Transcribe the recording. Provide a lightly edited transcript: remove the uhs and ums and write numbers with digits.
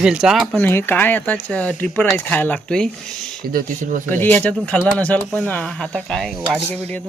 पण हे काय आता ट्रिपल राईस खायला लागतोय. कधी ह्याच्यातून खाल्ला नसेल, पण आता काय वाडक्या बिडक्यातून.